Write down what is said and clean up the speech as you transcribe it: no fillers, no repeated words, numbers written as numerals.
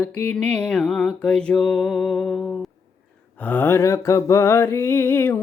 કીને હાંકજો. હરખ ભરી.